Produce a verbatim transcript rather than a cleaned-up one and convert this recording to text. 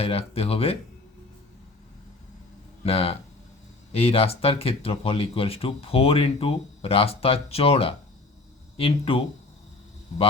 রাখতে হবে না, এই রাস্তার ক্ষেত্রফল equals to four into রাস্তার চওড়া ইন্টু।